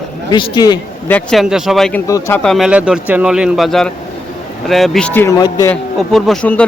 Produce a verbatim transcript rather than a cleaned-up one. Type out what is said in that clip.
বৃষ্টি দেখছেন যে সবাই কিন্তু ছাতা মেলে ধরছে নলিন বাজার বৃষ্টির মধ্যে অপূর্ব সুন্দর।